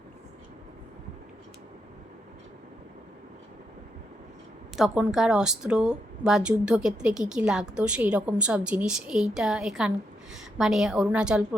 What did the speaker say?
তখনকার অস্ত্র বা যুদ্ধক্ষেত্রে কী কী লাগতো সেই রকম সব জিনিস এইটা এখান মানে অরুণাচল।